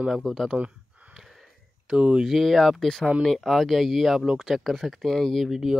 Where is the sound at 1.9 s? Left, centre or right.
Right.